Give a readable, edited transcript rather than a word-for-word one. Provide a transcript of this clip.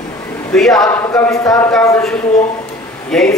तो ये आत्म का विस्तार कहां से शुरू हो? यहीं।